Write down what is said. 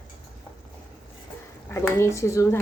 आणि हे शिजून.